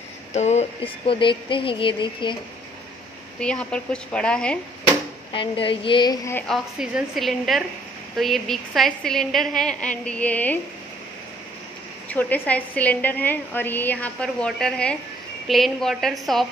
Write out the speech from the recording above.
तो इसको देखते हैं। ये देखिए, तो यहाँ पर कुछ पड़ा है एंड ये है ऑक्सीजन सिलेंडर। तो ये big size cylinder है एंड ये छोटे साइज सिलेंडर हैं। और ये यहाँ पर वाटर है, plain water, soft.